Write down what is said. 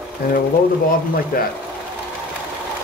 And it will load the bobbin like that.